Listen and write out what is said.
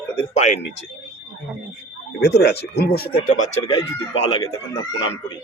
তাদের পায়ের নিচে ভেতরে আছে। ভুলবশত একটা বাচ্চার গায়ে যদি পা লাগে তখন না প্রণাম করি।